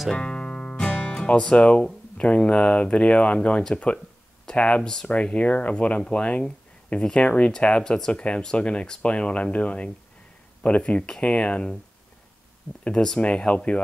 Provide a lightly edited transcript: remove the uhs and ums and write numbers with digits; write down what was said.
Also, during the video, I'm going to put tabs right here of what I'm playing. If you can't read tabs, that's okay. I'm still going to explain what I'm doing. But if you can, this may help you.